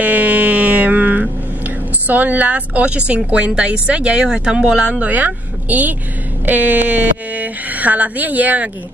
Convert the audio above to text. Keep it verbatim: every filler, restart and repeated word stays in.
Eh, son las ocho y cincuenta y seis, ya ellos están volando ya. Y eh, a las diez llegan aquí.